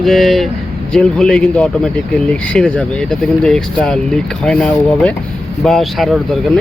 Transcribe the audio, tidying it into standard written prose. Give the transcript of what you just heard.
যে জেল হলেই কিন্তু অটোমেটিক লিক সেরে যাবে, এটাতে কিন্তু এক্সট্রা লিক হয় না ওভাবে, বা সারার দরকার নেই।